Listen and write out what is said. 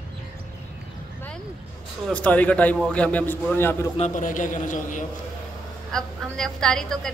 तो इफ्तारी का टाइम हो गया, हमें मजबूरन यहाँ पे रुकना पड़ा है। क्या कहना चाहोगी आप? अब हमने अफ्तारी तो कर।